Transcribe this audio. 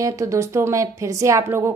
तो दोस्तों मैं फिर से आप लोगों